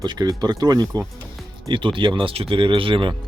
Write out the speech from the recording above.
Від парктроніку. І тут є в нас 4 режими.